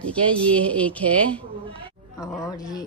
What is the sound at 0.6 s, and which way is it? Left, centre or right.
Speech, centre.